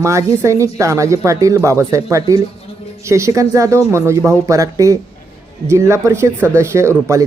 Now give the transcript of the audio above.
माजी सैनिक तानाजी पाटील, बाबासाहेब पाटील, शशिकांत जाधव, मनोज भाऊ पराकटे, जिल्हा परिषद सदस्य रुपाली.